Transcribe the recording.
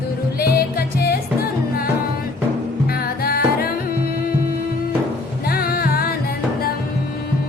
లేక చేస్తున్నా ఆధారం నా ఆనందం.